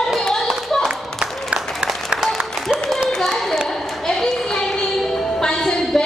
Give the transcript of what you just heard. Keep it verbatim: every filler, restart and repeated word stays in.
We all look for. So this little guy here, every C I team finds him very.